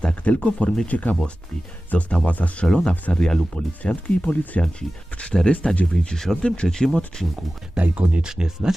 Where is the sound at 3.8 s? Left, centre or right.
Left.